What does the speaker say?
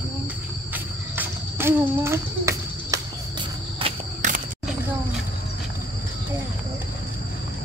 Anh Hùng ơi. Rồi.